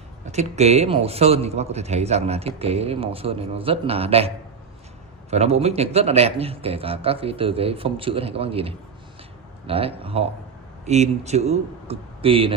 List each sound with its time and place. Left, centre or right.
0.3 s a man's voice: centre
5.3 s a man's voice: centre